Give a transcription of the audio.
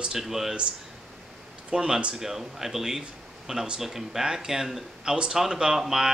Posted was 4 months ago, I believe, when I was looking back, and I was talking about my